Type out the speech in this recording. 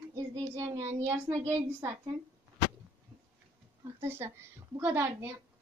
İzleyeceğim yani. Yarısına geldi zaten. Arkadaşlar bu kadar diye.